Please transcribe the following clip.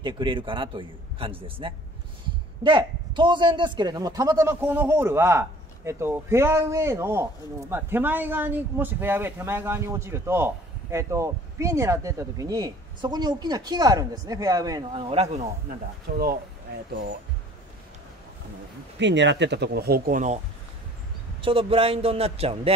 てくれるかなという感じですね。で、当然ですけれども、たまたまこのホールは、フェアウェイの、まあ、手前側に、もしフェアウェイ手前側に落ちると、ピン狙っていった時に、そこに大きな木があるんですね。フェアウェイの、ラフの、なんだ、ちょうど、ピン狙ってったところの方向の、ちょうどブラインドになっちゃうんで、